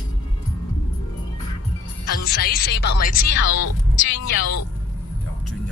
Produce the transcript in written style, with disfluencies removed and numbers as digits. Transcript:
行駛400米之後轉右。又轉。